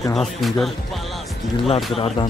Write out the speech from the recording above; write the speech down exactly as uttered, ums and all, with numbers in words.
Hasbingöl yıllardır Ardahan.